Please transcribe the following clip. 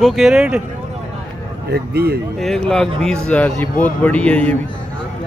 वो क्या रेट? एक दी है। 1,20,000 जी, बहुत बड़ी है ये भी।